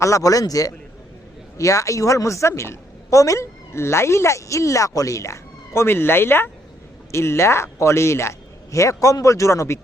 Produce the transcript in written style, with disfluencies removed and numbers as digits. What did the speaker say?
আল্লাহ বলেন যে ইয়া আইয়ুহাল মুজাম্মিল কমিল লাইলা ইল্লা কলিলা, কমিল লাইলা ইল্লা কলিলা, হে কম্বল জুড়ানো।